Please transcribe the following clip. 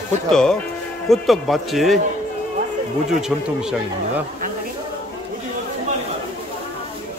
호떡 맛집 무주 전통시장입니다.